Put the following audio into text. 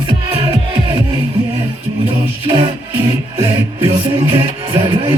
Nie, tu do szklanki, lej piosenkę, zagraj.